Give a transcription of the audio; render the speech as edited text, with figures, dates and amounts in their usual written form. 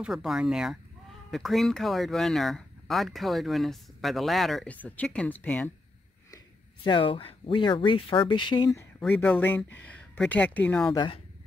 Barn there. The cream colored one or odd colored one is by the ladder is the chicken's pen. So we are refurbishing, rebuilding, protecting all the